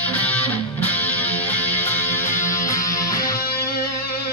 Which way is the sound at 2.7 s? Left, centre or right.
Centre.